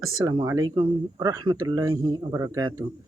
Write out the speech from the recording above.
আসসালামু আলাইকুম রহমতুল্লাহি ওবরাকাতু।